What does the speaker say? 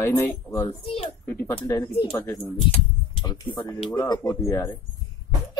అయినాయి, ఒక 50% అయినా 50% ఉంది. ఆ 50% కూడా పూర్తి చేయాలి.